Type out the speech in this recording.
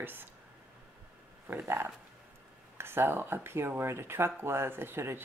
For that. So up here where the truck was, it should have